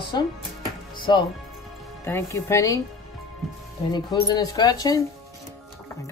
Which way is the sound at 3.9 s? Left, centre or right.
Centre.